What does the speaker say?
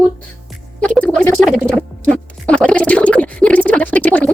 Jaki but w ogóle jest. No. O matko, ale dziękuję. Nie, nie spodziewałam.